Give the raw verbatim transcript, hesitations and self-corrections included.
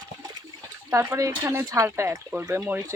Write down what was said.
তারপরে এখানে ঝালটা অ্যাড করবে, মরিচ।